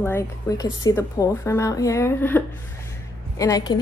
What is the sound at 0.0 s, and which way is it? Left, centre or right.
A woman's voice, centre.